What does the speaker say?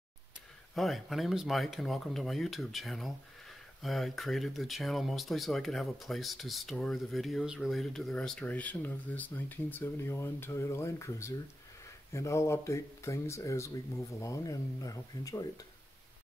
Hi, my name is Mike and welcome to my YouTube channel. I created the channel mostly so I could have a place to store the videos related to the restoration of this 1971 Toyota Land Cruiser, and I'll update things as we move along, and I hope you enjoy it.